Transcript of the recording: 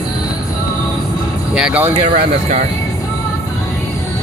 Yeah, go and get around this car.